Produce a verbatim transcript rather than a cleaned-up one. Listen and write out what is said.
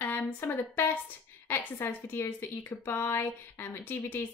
Um, some of the best exercise videos that you could buy, um, D V Ds.